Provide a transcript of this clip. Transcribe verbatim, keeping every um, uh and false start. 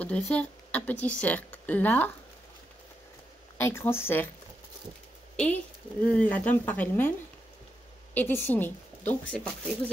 Vous devez faire un petit cercle là, un grand cercle. Et la dame par elle-même est dessinée. Donc c'est parfait. Vous